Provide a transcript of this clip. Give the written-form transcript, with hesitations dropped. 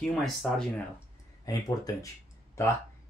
Mais tarde nela. É importante, tá?